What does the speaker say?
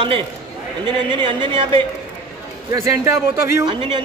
सामने अंजनी अंजनी अंजनी यहाँ पे। Your center, both of you. Anjani.